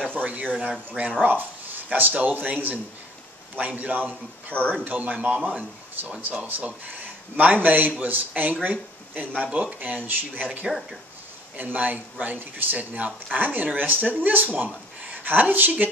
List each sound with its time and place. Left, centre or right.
0.1 s speech: right
1.2 s a sound: right
1.9 s speech: right
6.2 s speech: right
9.4 s speech: right
9.8 s speech: right